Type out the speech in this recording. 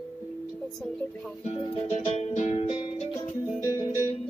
Can somebody pet me?